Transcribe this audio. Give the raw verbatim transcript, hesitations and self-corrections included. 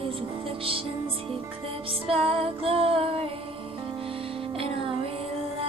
Afflictions eclipsed by glory, and I realize.